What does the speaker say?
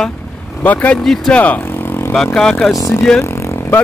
Bakajita, Bakakasirye.